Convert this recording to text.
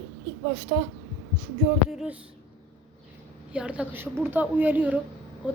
İlk başta şu gördüğünüz yerde arkadaşlar, burada uyanıyorum.